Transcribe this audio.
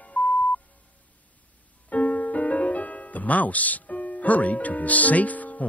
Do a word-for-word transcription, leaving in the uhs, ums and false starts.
The mouse hurried to his safe home.